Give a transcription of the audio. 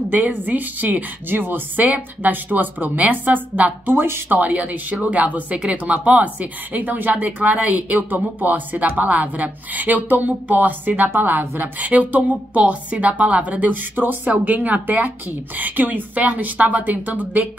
Desistir de você, das tuas promessas, da tua história neste lugar. Você crê tomar posse? Então já declara aí: eu tomo posse da palavra. Eu tomo posse da palavra. Eu tomo posse da palavra. Deus trouxe alguém até aqui que o inferno estava tentando